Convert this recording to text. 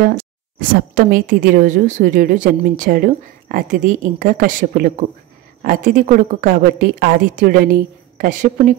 సప్తమి తిథి రోజు సూర్యుడు జన్మించాడు అతిథి ఇంకా కశ్యపులకు. అతిథి కొడుకు కాబట్టి ఆదిత్యుడని, కశ్యపుని